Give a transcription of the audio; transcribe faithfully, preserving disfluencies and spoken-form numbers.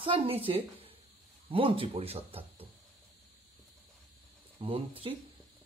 নিচে মন্ত্রী পরিষদ থাকতো, মন্ত্রী।